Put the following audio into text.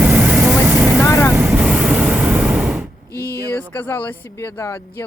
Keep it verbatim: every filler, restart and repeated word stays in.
Нового семинара. И сказала себе, да, делать.